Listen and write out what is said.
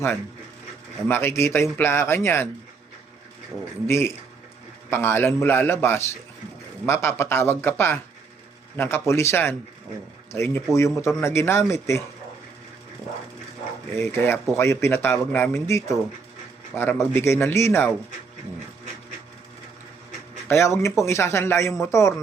Makikita yung plaka niyan. O, hindi pangalan mo lalabas. Mapapatawag ka pa ng kapulisan. O, ayun niyo po yung motor na ginamit eh. O, eh, kaya po kayo pinatawag namin dito para magbigay ng linaw. Kaya wag niyo pong isasanla yung motor.